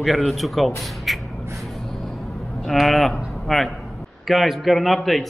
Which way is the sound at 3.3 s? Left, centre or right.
Centre.